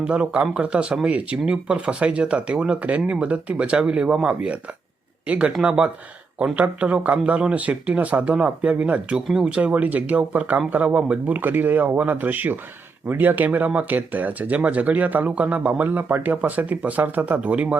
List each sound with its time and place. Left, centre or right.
0.0 s speech: centre
5.6 s speech: centre